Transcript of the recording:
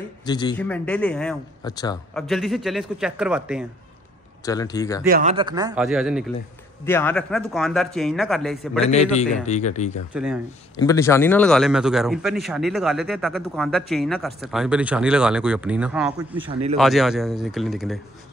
जी जी। ये मैं अंडे ले आया हूँ। अच्छा। अब जल्दी से चलें, इसको चेक करवाते हैं। चलें ठीक है। ध्यान रखना है। आज आज निकले। ध्यान रखना, दुकानदार चेंज ना कर ले इसे, बड़े तेज होते नहीं, ठीक है। हैं। ठीक है, ठीक है। चले आए। इन पर निशानी ना लगा ले, मैं तो कह रहा हूँ। इन पर निशानी लगा लेते हैं ताकि दुकानदार चेंज ना कर सके। हाँ, इन पर निशानी लगा लें कोई अपनी ना। हाँ, कुछ निशानी लगा। आज आज आज निकले निकले।